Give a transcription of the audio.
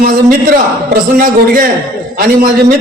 माझा मित्र प्रसन्ना घोडगे आणि माझे मित्र.